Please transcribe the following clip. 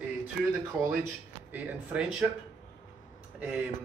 to the college in friendship.